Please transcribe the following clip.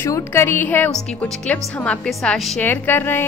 Shoot करी है, उसकी कुछ क्लिप्स हम आपके साथ शेयर कर रहे।